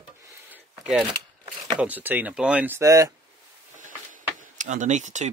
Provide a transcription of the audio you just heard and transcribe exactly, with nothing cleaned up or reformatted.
Again, concertina blinds there. Underneath the two